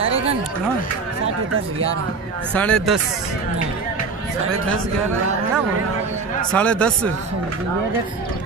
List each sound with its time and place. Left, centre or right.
1.5 s speech: right
2.5 s speech: centre
6.5 s speech: centre